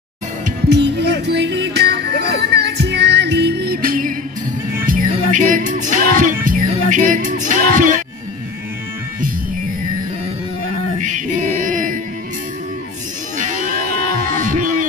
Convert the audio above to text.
你回到那家里边，有人情，有人情，有人情。